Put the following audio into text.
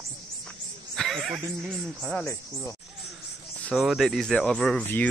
Accordingly ni khara le. So that is the overview.